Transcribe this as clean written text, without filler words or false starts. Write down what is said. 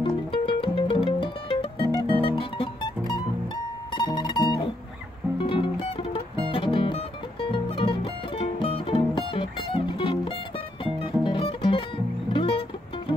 (no speech)